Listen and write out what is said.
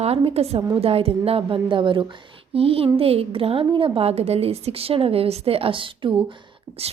ಕಾರ್ಮಿಕ ಸಮುದಾಯದಿಂದ ಬಂದವರು. ಈ ಹಿಂದೆ ಗ್ರಾಮೀಣ ಭಾಗದಲ್ಲಿ ಶಿಕ್ಷಣ ವ್ಯವಸ್ಥೆ ಅಷ್ಟು.